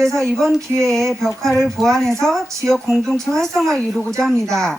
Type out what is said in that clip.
그래서 이번 기회에 벽화를 보완해서 지역 공동체 활성화를 이루고자 합니다.